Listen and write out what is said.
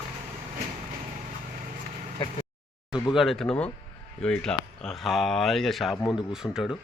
సుబ్బుగాడు అయితేనేమో ఇగో ఇట్లా హాయిగా షాప్ ముందు కూర్చుంటాడు.